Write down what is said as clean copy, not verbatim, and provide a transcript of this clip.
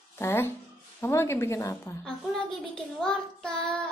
Teh, kamu lagi bikin apa? Aku lagi bikin wortel.